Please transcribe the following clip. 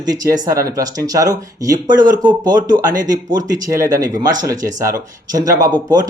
చేశారని ప్రశ్నించారు. ఇప్పటి వరకు పోర్టు అనేది పూర్తి చేయలేదని విమర్శలు చేశారు. చంద్రబాబు పోర్టు